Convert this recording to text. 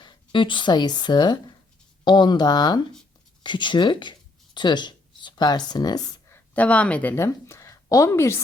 3 sayısı 10'dan küçüktür. Süpersiniz. Devam edelim. 11.